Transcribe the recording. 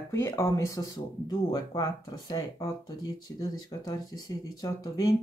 Qui ho messo su 2, 4, 6, 8, 10, 12, 14, 16, 18, 20.